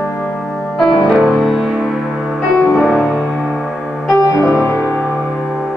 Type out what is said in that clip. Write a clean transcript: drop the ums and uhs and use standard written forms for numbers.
(no speech)